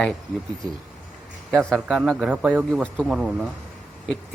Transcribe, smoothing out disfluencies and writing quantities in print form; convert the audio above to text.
आहेत युपीचे, त्या सरकारनं गृहोपयोगी वस्तू म्हणून एक.